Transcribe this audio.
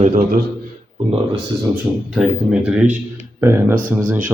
Qaydadır. Bunları da sizin üçün təqdim edirik. Bəyənəsiniz inşallah.